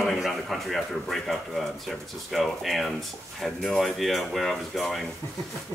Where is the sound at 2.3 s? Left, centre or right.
Centre.